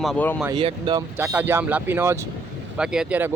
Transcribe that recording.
બોરોમાં એકદમ ચાકાજામ લાપીનો જ. બાકી અત્યારે.